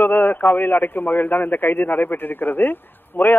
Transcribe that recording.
காவலில் அடைக்கும் வகையில் தான் இந்த கைது நடைபெற்றிருக்கிறது. முறையாக.